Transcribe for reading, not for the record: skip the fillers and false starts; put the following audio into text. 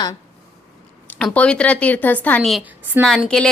पवित्र तीर्थस्थानी स्नान केले.